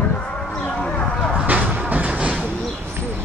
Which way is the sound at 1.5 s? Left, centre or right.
Right.